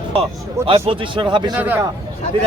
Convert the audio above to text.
হয় 2500 টাকা, 20 টাকা।